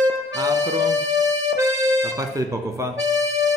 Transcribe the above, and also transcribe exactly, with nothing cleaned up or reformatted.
Apro la parte di poco fa.